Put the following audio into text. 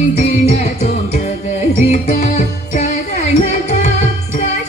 ಗಿಣತೋಂ ತದರಿತ.